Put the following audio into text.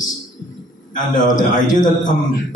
And the idea that I'm